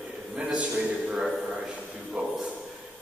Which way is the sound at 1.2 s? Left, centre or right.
Centre.